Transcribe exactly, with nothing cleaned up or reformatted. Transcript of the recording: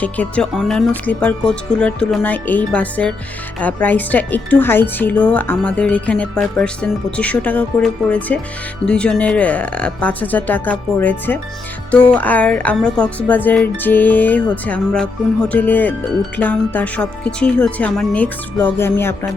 সেক্ষেত্রে অন্যান্য স্লিপার কোচগুলোর তুলনায় এই বাসের প্রাইসটা একটু হাই ছিল। আমাদের এখানে পার পার্সন পঁচিশশো টাকা করে পড়েছে, দুইজনের পাঁচ হাজার টাকা পড়েছে। তো আর আমরা কক্সবাজার যেয়ে হচ্ছে আমরা কোন হোটেলে উঠলাম তার সব কিছুই হচ্ছে আমার নেক্সট ব্লগে আমি আপনাদের।